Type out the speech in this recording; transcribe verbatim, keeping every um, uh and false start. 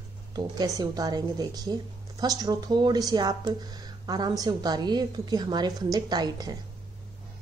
तो कैसे उतारेंगे देखिए। फर्स्ट रो थोड़ी सी आप आराम से उतारिए क्योंकि हमारे फंदे टाइट हैं।